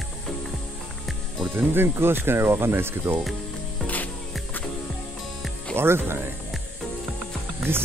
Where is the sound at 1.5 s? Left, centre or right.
Right.